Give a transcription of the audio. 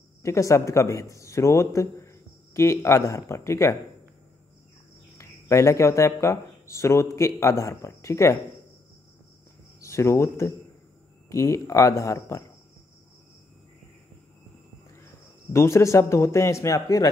ठीक है, शब्द का भेद स्रोत के आधार पर, ठीक है। पहला क्या होता है आपका? स्रोत के आधार पर, ठीक है, स्रोत के आधार पर। दूसरे शब्द होते हैं इसमें आपके।